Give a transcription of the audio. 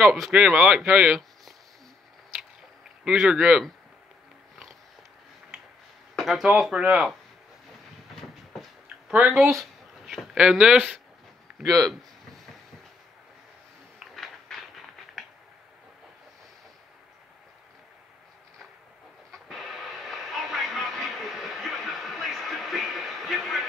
Out this game, I like to tell you. These are good. That's all for now. Pringles and this, good. All right, my people, you're in the place to be. Get ready.